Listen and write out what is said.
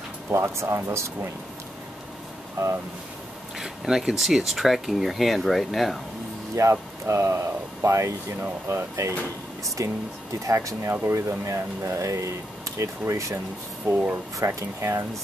Blocks on the screen. And I can see it's tracking your hand right now. Yeah, by a skin detection algorithm and a iteration for tracking hands.